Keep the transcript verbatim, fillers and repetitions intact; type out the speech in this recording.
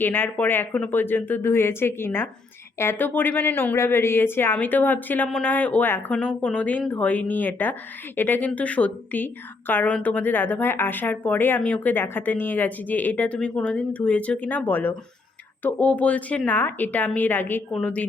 কেনার পরে এখনও পর্যন্ত ধুয়েছে কি না। এত পরিমাণে নোংরা বেরিয়েছে, আমি তো ভাবছিলাম মনে হয় ও এখনও কোনো দিন ধোয়নি এটা। এটা কিন্তু সত্যি, কারণ তোমাদের দাদাভাই আসার পরে আমি ওকে দেখাতে নিয়ে গেছি যে এটা তুমি কোনো দিন ধুয়েছো কি না বলো। তো ও বলছে না, এটা আমি এর আগে কোনো দিন।